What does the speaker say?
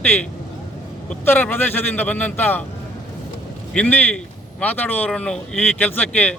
ಉತ್ತರ ಪ್ರದೇಶದಿಂದ ಬಂದಂಥ ಹಿಂದಿ ಮಾತಾಡುವವರನ್ನು ಈ ಕೆಲಸಕ್ಕೆ.